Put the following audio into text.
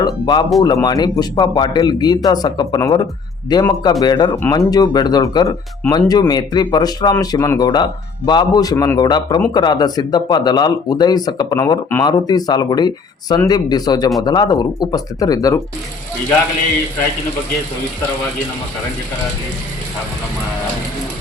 ಬಾಬು ಲಮಾಣಿ, ಪುಷ್ಪಾ ಪಾಟೀಲ್, ಗೀತಾ ಸಕ್ಕಪ್ಪನವರ್, ದೇಮಕ್ಕ ಬೇಡರ್, ಮಂಜು ಬೆಡದೊಳ್ಕರ್, ಮಂಜು ಮೇತ್ರಿ, ಪರಶುರಾಮ್ ಶಿಮನ್ಗೌಡ, ಬಾಬು ಶಿಮನ್ಗೌಡ, ಪ್ರಮುಖರಾದ ಸಿದ್ದಪ್ಪ ದಲಾಲ್, ಉದಯ್ ಸಕ್ಕಪ್ಪನವರ್, ಮಾರುತಿ ಸಾಲಗುಡಿ, ಸಂದೀಪ್ ಡಿಸೋಜ ಮೊದಲಾದವರು ಉಪಸ್ಥಿತರಿದ್ದರು. ಈಗಾಗಲೇ ಈ ಸ್ಟ್ರೈಕಿನ ಬಗ್ಗೆ ಸವಿಸ್ತರವಾಗಿ ನಮ್ಮ ಕರಂಜಕರಾಗಲಿ ಹಾಗೂ ನಮ್ಮ.